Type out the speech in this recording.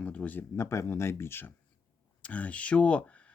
Друзі, напевно, найбільше. Що